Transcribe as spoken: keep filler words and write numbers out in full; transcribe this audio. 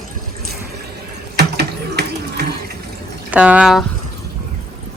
તો.